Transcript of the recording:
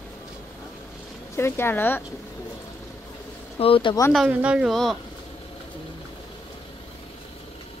Saib ua cas lawm? Ua tau pob ntau zus ntau zus.